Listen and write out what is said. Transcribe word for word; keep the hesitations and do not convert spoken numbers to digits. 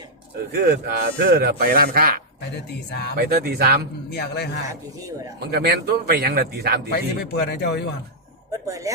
เออคืออ่าเธอน่ะไปร้านค้า ไปแต่ตีสาม ไปตั้งตีสาม อืมเมียก็เลยหาย สามตีสี่หมดแล้ว มันก็แม่นตัวไปหยังละตีสามตีสี่ ไปสิไปเปิดให้เจ้าอยู่หั่น เปิดเปิดแล้ว